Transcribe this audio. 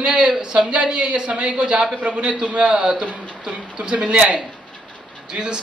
तुमने समझा नहीं है ये समय को जहाँ पे प्रभु ने तुमसे मिलने आए हैं। Jesus.